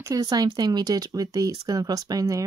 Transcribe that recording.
Exactly the same thing we did with the skull and crossbones here.